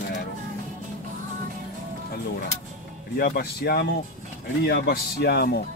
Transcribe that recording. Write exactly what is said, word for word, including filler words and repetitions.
Allora, riabbassiamo, riabbassiamo.